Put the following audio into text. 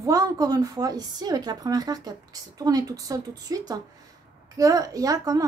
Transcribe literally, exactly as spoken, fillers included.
On voit encore une fois ici, avec la première carte qui s'est tournée toute seule tout de suite, qu'il y a comme